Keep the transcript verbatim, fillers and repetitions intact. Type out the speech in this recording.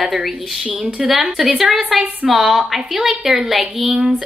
Leathery sheen to them. So these are in a size small. I feel like they're leggings.